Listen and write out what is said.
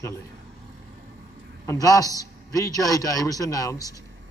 And thus, VJ Day was announced.